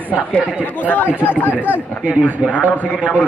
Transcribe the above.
Sakete chetan ke chupukire ake jurus ber andom second number.